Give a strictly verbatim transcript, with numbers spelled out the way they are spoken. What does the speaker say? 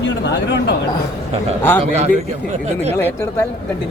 ആഗ്രഹമുണ്ടോ? ആ, may be ഇത് നിങ്ങൾ ഏറ്റെടുത്താൽ കണ്ടിന്യൂ.